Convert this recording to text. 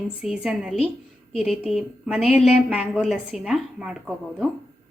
ಸೀಸನ್ನಲ್ಲಿ ಈ ರೀತಿ ಮನೆಯಲ್ಲೇ ಮ್ಯಾಂಗೋ ಲಸ್ಸಿನ ಮಾಡ್ಕೋಬೋದು.